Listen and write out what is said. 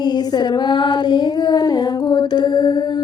सर्व आले गण गोत.